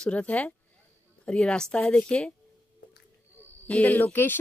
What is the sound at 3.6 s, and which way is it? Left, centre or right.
Speech, left.